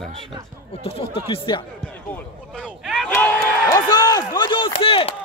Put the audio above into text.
Ott a Krisztián! Azaz! Nagyon szép!